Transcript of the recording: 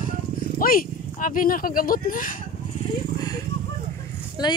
Uy, abi na ko gabot na.